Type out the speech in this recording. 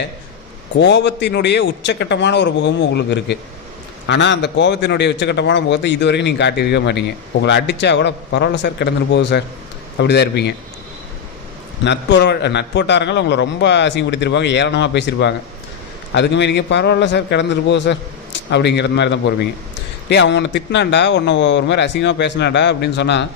கோபத்தினுடைய உச்சக்கட்டமான ஒரு முகமும் உங்களுக்கு இருக்குது. ஆனால் அந்த கோபத்தினுடைய உச்சக்கட்டமான முகத்தை இது வரைக்கும் நீங்கள் காட்டியிருக்கவே மாட்டீங்க. உங்களை அடித்தா கூட பரவாயில்ல சார், கிடந்துட்டு போகுது சார், அப்படி தான் இருப்பீங்க. நட்போட்டாரங்கள் உங்களை ரொம்ப அசிங்கப்படுத்தியிருப்பாங்க, ஏளனமாக பேசியிருப்பாங்க. அதுக்குமே நீங்கள் பரவாயில்ல சார், கிடந்துட்டு போகுது சார் அப்படிங்கிறது மாதிரி தான் போயிருப்பீங்க. டேய் அவன் உன்னை திட்டினான்டா, உன்னை ஒரு மாதிரி அசிங்கமாக பேசினாடா அப்படின்னு சொன்னால்.